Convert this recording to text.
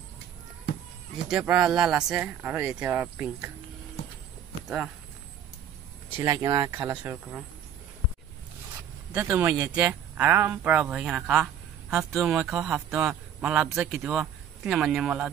Yate para lal ase aro yate para pink. To chilai kena khala shuru kuro. Etia tu moi yate aram para bohi kena kha. Half tu moi khao, half tu moi la abza ke dibo. Kile mane moi la.